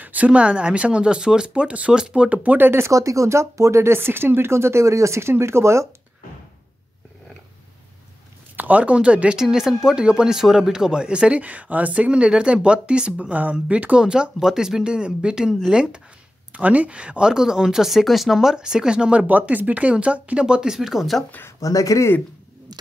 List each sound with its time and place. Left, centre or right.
0.0 s speech: right; by 2.2 s centre
2.2 s speech: right
2.7 s speech: right
5.3 s speech: right
8.5 s speech: right
9.4 s speech: centre
13.3 s speech: right
13.9 s speech: centre
19.2 s speech: right
20.7 s speech: centre
21.5 s speech: left